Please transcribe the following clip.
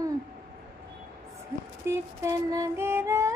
सुत्ती पे नगरा।